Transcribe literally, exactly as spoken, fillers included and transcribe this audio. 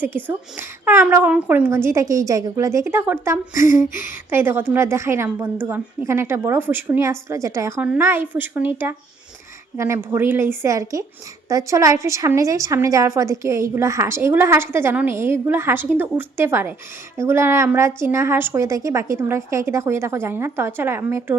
কিছু। আর আমরা কখন করিমগঞ্জেই থাকি, এই জায়গাগুলো দিয়ে কিতা করতাম। তাই দেখো তোমরা দেখাইলাম বন্ধুগণ, এখানে একটা বড় ফুসকুনি আসলো, যেটা এখন নাই ফুসকুনিটা এখানে ভরি লইছে আর কি। তো চলো আর একটু সামনে যাই। সামনে যাওয়ার পর দেখি এইগুলো হাঁস, এইগুলো হাঁস কিন্তু জানো না, এইগুলো হাঁস কিন্তু উঠতে পারে। এগুলো আমরা চীনা হাঁস হয়ে থাকি, বাকি তোমরা কে কিতা হয়ে থাকো জানি না। তো চলো আমি একটু।